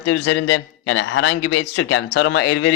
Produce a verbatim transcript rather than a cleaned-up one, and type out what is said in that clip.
Üzerinde yani herhangi bir etkisi yok. Yani tarıma elverişli.